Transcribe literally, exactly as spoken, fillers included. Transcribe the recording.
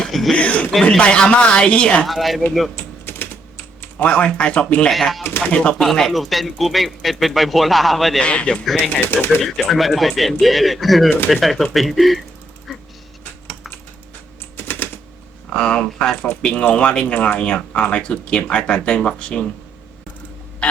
กูเป็นใบอาม่าไอ้เหี้ย อะไรไม่รู้ โอ้ยโอ้ยไฮซอปปิงแหลกฮะไฮซอปปิงแหลก สรุปเส้นกูไม่เป็นเป็นไบโพล่าป่ะเดี๋ยวเดี๋ยวไม่ไฮโซปิงเดี๋ยวไม่ไบเดนเยเลย ไปไฮสปริง อ่าไฮซอปปิงงงว่าเล่นยังไงอ่ะอะไรคือเกมไอตันเต้นบ็อกซิ่ง